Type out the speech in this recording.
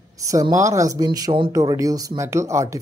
CEMAR has been shown to reduce metal artifacts.